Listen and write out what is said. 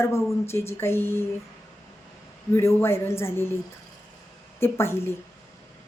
भाऊंचे जे काही video viral झालेले आहेत ते पाहिले.